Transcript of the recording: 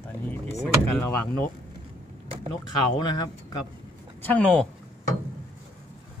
ตอนนี้พิสูจน์กันระหว่างนกเขานะครับ กับ ช่างโน